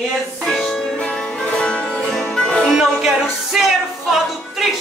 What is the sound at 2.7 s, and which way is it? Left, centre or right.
Music, centre.